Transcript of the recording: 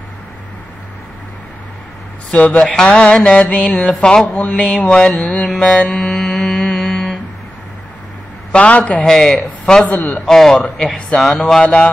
सुब्हान ज़िल फ़ज़्ल वल मन, पाक है फ़ज़ल और एहसान वाला।